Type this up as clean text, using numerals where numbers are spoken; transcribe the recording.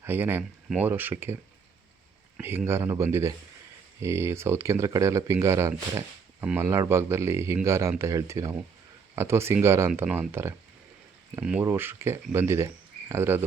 ಹಾಗೆಯೇ 3 ವರ್ಷಕ್ಕೆ ಹಿಂಗಾರನೂ ಬಂದಿದೆ. ಈ ಸೌತ್ ಕೇಂದ್ರ ಕಡೆ ಎಲ್ಲ ಪಿಂಗಾರ ಅಂತಾರೆ, ನಮ್ಮ ಮಲೆನಾಡು ಭಾಗದಲ್ಲಿ ಹಿಂಗಾರ ಅಂತ ಹೇಳ್ತೀವಿ ನಾವು, ಅಥವಾ ಸಿಂಗಾರ ಅಂತಲೂ ಅಂತಾರೆ. 3 ವರ್ಷಕ್ಕೆ ಬಂದಿದೆ. ಆದರೆ ಅದು.